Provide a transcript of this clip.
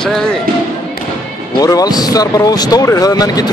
Segja við því? Voru Valsarar bara of stórir, höfðu menn ekki